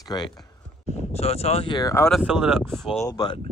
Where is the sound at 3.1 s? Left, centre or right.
Centre.